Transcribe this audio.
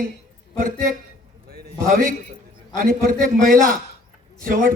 प्रत्येक भाविक आणि प्रत्येक महिला शेवट.